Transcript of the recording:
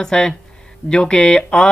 है जो कि।